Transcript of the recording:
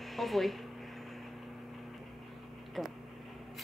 Hopefully. Go.